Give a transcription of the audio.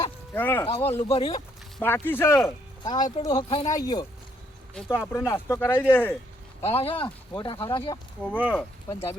હા. આ ઓલું ભર્યું? બાકી છે. આ પેલું હખાઈને આવી ગયો. એ તો આપણો નાસ્તો કરાવી દે. ખવડાવશે? ગોટા ખવડાવશે? ઓવર. પંજાબી.